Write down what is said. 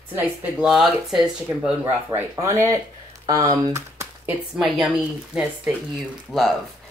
It's a nice big log. It says chicken bone broth right on it. It's my yumminess that you love.